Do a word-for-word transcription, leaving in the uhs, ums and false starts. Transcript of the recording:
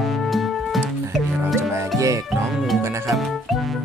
เดี๋ยวเราจะมาแยกน้องงูกันนะครับ